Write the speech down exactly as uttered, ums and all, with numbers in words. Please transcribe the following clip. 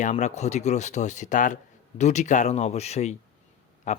আমরা ক্ষতিগ্রস্ত হচ্ছি, তার দুটি কারণ অবশ্যই।